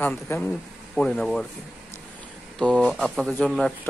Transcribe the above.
থেকে আমি পড়ে নেবো আর কি। তো আপনাদের জন্য একটা।